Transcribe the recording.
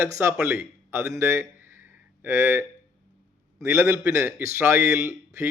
അക്സ പള്ളി അതിന്റെ നിലനിൽപ്പിന് ഇസ്രായേൽ.